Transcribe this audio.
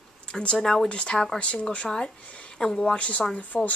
And so now we just have our single shot, and we'll watch this on full.